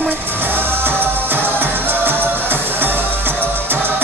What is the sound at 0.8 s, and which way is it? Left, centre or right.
Music, right.